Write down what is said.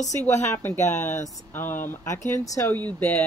See what happened, guys. I can tell you that.